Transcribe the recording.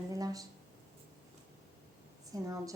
Geldiler. Seni alacağım.